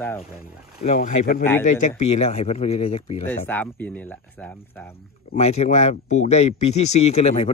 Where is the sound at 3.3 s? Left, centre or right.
Centre.